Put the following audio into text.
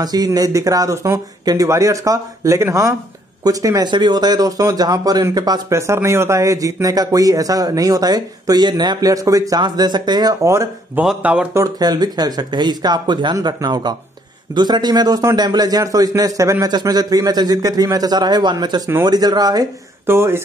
ही नहीं दिख रहा दोस्तों कैंडी वॉरियर्स का। लेकिन हाँ, कुछ टीम ऐसे भी होता है दोस्तों जहां पर इनके पास प्रेशर नहीं होता है, जीतने का कोई ऐसा नहीं होता है, तो ये नए प्लेयर्स को भी चांस दे सकते हैं और बहुत ताबड़तोड़ खेल भी खेल सकते हैं, इसका आपको ध्यान रखना होगा। दूसरा टीम है दोस्तों डैम्बुला जायंट्स, तो इसने 7 मैचेस में से 3 मैचेस जीत के 3 मैचेस आ रहा है, 1 matches no result रहा है। तो।